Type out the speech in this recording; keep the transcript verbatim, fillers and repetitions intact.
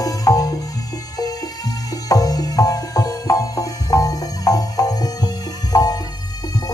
(no speech)